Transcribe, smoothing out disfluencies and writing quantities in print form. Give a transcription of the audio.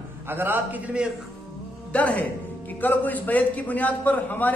अगर आपके दिल में एक डर है कि कल को इस बैत की बुनियाद पर हमारे।